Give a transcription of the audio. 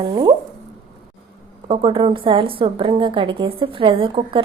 1-2 సార్లు శుభ్రంగా కడిగేసి ప్రెషర్ కుక్కర్.